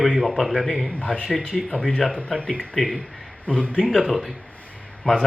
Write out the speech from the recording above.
वेळी वापरल्याने भाषेची अभिजातता टिकते, वृद्धिंगत होते. माझा.